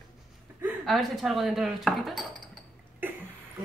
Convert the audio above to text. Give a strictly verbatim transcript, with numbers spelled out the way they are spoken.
A ver si echo algo dentro de los chupitos.